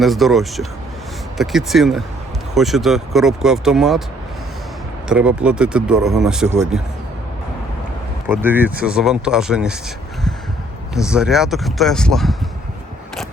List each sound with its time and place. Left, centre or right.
0.0 s speech: centre
5.0 s speech: centre
8.3 s speech: centre
10.9 s speech: centre